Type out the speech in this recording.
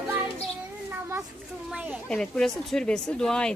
Namaz kılmaya. Evet, burası türbesi, dua.